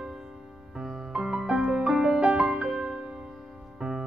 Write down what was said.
(no speech)